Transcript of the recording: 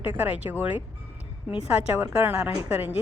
करायचे गोळे. मी साच्यावर करणार आहे करंजी.